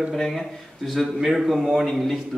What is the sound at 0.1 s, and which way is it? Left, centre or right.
A man's voice, centre.